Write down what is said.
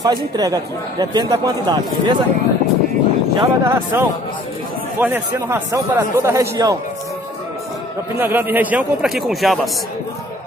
Faz entrega aqui, depende da quantidade, beleza? Jaba da ração, fornecendo ração para toda a região. Campina Grande região, compra aqui com Jabas.